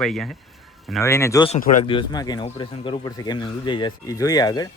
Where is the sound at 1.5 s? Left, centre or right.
Left.